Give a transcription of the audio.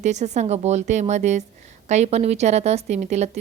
त्याच्या संग बोलते मध्येच, काही पण विचारत असते मी तिला.